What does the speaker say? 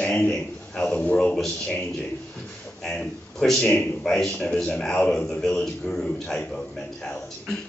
Understanding how the world was changing and pushing Vaishnavism out of the village guru type of mentality.